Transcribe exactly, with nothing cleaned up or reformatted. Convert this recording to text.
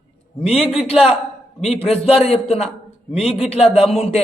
మీకు ఇట్లా మీ ప్రెస్ ద్వారా చెప్తున్నా, మీకు ఇట్లా దమ్ముంటే.